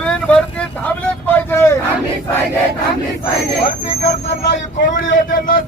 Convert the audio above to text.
नवीन भरती थांबलीच पाहिजे. भरती करताना ही कोविड योजनांना.